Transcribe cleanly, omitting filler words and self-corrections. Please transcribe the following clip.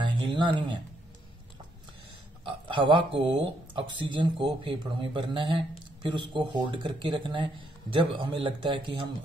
हिलना नहीं है। हवा को, ऑक्सीजन को फेफड़ों में भरना है, फिर उसको होल्ड करके रखना है। जब हमें लगता है कि हम